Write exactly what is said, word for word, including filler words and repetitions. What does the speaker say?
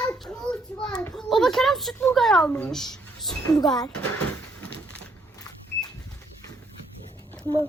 Kuş var. Baba, Kerem süt burger almış. Süt burger. Tamam.